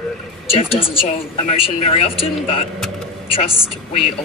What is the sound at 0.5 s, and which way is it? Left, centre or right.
A man's voice, left.